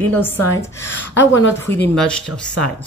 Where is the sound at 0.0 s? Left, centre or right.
Centre.